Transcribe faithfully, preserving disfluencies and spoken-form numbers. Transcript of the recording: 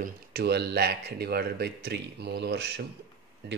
Twelve lakh divided by three, മൂന്ന് വർഷം.